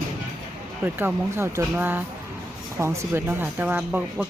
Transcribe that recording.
เปิด9 โมงเช้าจนว่าของสิเบิดเนาะค่ะ แต่ว่าบ่